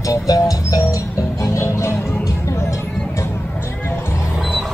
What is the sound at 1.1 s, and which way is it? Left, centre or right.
Music, left.